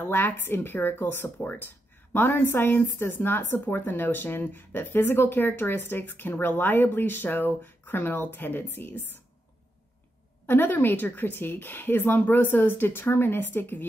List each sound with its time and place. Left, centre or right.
0.0 s speech: left
10.4 s speech: left